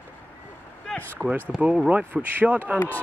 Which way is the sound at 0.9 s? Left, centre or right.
Left.